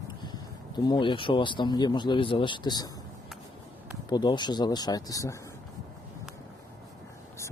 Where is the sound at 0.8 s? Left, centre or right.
Centre.